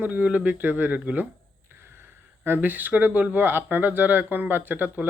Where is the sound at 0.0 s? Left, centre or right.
Right.